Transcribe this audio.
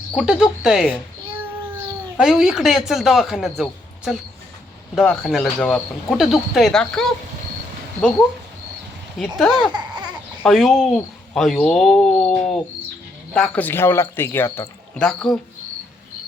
कुठे दुखतंय? अयो, इकडे ये, चल दवाखान्यात जाऊ, चल दवाखान्याला जाऊ आपण. कुठे दुखतंय दाखव बघू. इथं? अयो अयो, टाकच घ्यावं लागतंय की आता. दाखव.